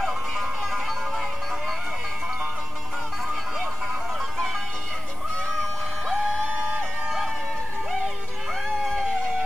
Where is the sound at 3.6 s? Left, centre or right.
Right.